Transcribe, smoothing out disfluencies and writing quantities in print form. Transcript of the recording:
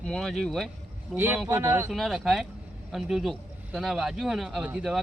મોણો જેવું હોય, ડોબામાં કોઈ ભરોસો ના રખાય. અને જોજો, તને આ વાજ્યું હોય ને, આ બધી દવા.